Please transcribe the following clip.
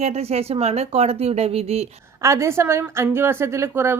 കേട്ട ശേഷമാണ് കോടതിയുടെ വിധി. അതേസമയം 5 വർഷത്തിൽ കുറവ്.